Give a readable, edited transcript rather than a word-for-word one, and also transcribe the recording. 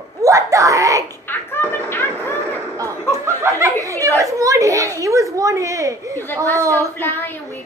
What the heck? I coming, I coming. Oh. He was one hit. He was one hit. He's like, let's go flying. We